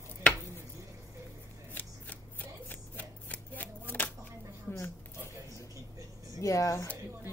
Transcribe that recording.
Yeah.